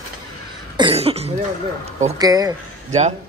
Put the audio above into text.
Okay, जा.